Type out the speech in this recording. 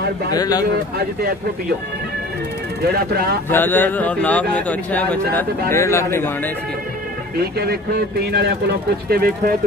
1.5 लाख। झालर और नाफ में तो अच्छा है बछड़ा, 1.5 लाख डिमांड है इसकी। पी के वेखो, पीण वाले कोलों पुछ के वेखो।